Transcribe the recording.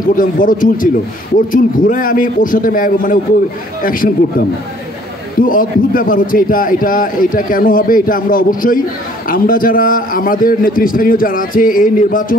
করতাম, বড় চুল ছিল, ওর চুল ঘুরায় আমি ওর সাথে মানে ওকে অ্যাকশন করতাম। তো অদ্ভুত ব্যাপার হচ্ছে এটা এটা এটা কেন হবে? এটা আমরা অবশ্যই, আমরা যারা আমাদের নেতৃস্থানীয় যারা আছে এই নির্বাচন।